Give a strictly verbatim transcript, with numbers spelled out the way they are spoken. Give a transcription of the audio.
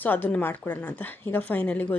So ಅದನ್ನು ಮಾಡಿಕೊಡೋಣ ಅಂತ. ಈಗ ಫೈನಲಿ.